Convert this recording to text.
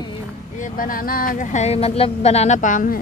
ये बनाना है, मतलब बनाना पाम है।